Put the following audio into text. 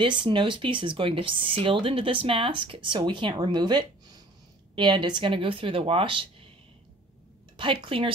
This nosepiece is going to be sealed into this mask, so we can't remove it. And it's going to go through the wash. Pipe cleaner